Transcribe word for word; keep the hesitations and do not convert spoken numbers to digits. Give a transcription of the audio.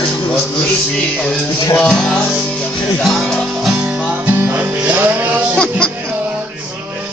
But the sea is wide.